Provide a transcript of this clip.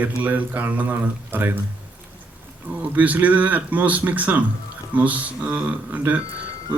തിയേറ്ററിൽ കാണണമെന്നാണ് പറയുന്നത്? ഒബ്വിയസ്ലി ഇത് അറ്റ്മോസ് മിക്സാണ്. അറ്റ്മോസ്.